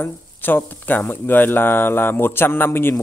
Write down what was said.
Cho tất cả mọi người là 150.000.